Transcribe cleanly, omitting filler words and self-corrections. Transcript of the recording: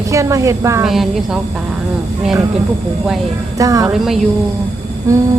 เคียนมาเฮ็ดบ้าน แม่นอยู่เสากลาง แม่นี่เป็นผู้ปลูกไว้ จ้า เขาเลยมาอยู่ อื